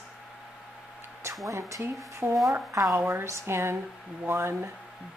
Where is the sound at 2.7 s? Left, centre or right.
Right.